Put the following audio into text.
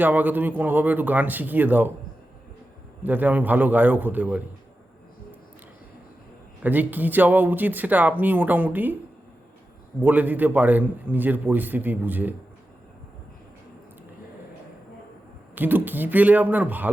আমাকে তুমি কোনোভাবে একটু গান শিখিয়ে দাও, যাতে আমি ভালো গায়ক হতে পারি। কাজে কী চাওয়া উচিত সেটা আপনি মোটামুটি বলে দিতে পারেন নিজের পরিস্থিতি বুঝে, কিন্তু কী পেলে আপনার ভালো।